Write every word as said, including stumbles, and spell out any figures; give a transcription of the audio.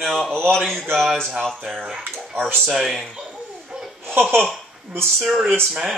Now, a lot of you guys out there are saying, "Haha, mysterious man.